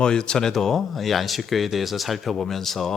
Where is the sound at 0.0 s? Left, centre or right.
Centre.